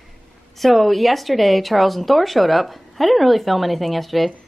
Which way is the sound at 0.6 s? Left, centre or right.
Centre.